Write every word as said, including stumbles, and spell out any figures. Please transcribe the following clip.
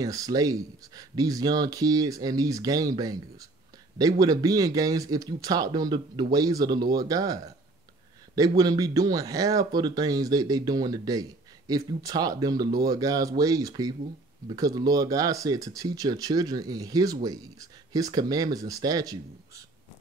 Slaves, these young kids and these gangbangers. They wouldn't be in gangs if you taught them the, the ways of the Lord God. They wouldn't be doing half of the things that they doing today if you taught them the Lord God's ways, people. Because the Lord God said to teach your children in his ways, his commandments and statutes.